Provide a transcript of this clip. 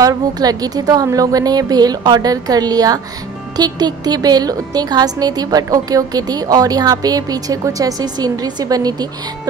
और भूख लगी थी तो हम लोगों ने ये भेल ऑर्डर कर लिया। ठीक ठीक थी भेल, उतनी खास नहीं थी but okay okay थी। और यहाँ पे पीछे कुछ ऐसी सीनरी सी बनी थी, तो।